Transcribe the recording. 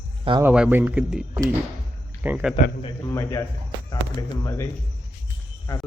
હાલો ભાઈ, બંધ કરી દી ટીવી. કંઈક અત્યારે જમવા ગયા છે, તો આપણે જમવા જઈએ.